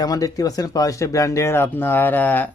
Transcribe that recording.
আমার দেখতে পাচ্ছেন পাওয়ার স্টার ব্র্যান্ডের আপনার।